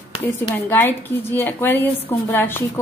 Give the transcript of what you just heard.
Please divine guide कीजिए Aquarius कुंभ राशि को।